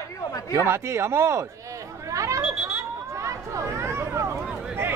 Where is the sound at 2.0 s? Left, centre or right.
Right.